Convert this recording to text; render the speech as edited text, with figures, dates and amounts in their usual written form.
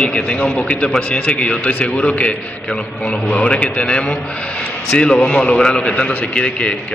Y que tenga un poquito de paciencia, que yo estoy seguro que con los jugadores que tenemos, sí lo vamos a lograr lo que tanto se quiere que